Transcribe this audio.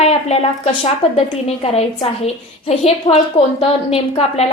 आपल्याला कशा पद्धतीने करायचं आहे, हे फळ कोणतं नेमकं आपल्याला.